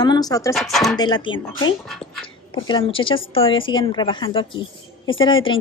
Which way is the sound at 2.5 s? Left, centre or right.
Centre.